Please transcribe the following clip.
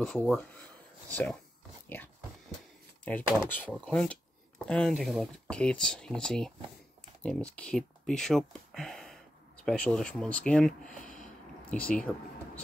Before. So, yeah. There's box for Clint. And take a look at Kate's. You can see name is Kate Bishop. Special edition once again. You see her.